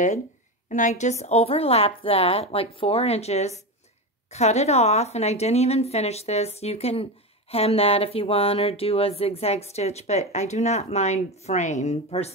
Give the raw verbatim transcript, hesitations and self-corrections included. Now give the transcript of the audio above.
And I just overlapped that like four inches, cut it off, and I didn't even finish this. You can hem that if you want or do a zigzag stitch, but I do not mind fraying personally.